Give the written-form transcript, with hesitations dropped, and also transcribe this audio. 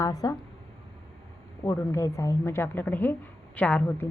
असा ओढून घ्यायचा आहे, म्हणजे आपल्याकडे हे 4 होतील.